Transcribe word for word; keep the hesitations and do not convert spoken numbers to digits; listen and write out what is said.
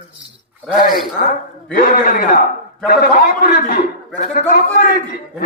రేయ్, పేరు కలిగిన పెద్ద కాపురెడ్డి. పెద్ద కంపెనీ.